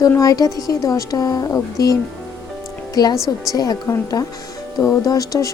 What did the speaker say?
তো 9টা থেকে 10টা অবধি ক্লাস হচ্ছে 1 ঘন্টা। তো 10টার।